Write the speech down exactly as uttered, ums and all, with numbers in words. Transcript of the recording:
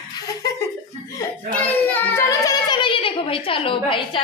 चलो चलो चलो, ये देखो भाई, चलो भाई चलो।